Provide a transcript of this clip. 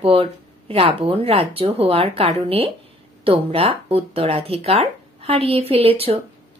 পর রাবণ রাজ্য হওয়ার কারণে তোমরা উত্তরাধিকার হারিয়ে ফেলেছ।